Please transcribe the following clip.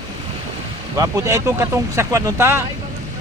Gwapo di ito katong sa kwan unta.